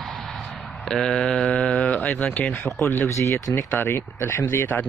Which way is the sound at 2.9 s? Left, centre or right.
Left.